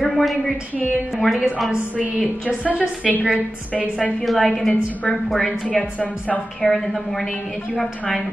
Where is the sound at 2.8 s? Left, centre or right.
Left.